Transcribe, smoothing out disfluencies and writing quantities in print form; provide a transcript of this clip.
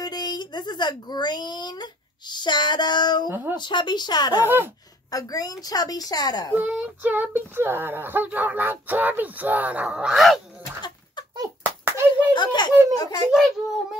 This is a green shadow, chubby shadow. A green chubby shadow. Green chubby shadow. Who don't like chubby shadow? Hey, wait a minute, wait a minute. Okay. Wait a minute.